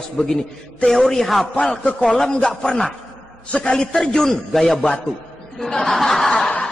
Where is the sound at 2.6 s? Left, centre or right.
Centre.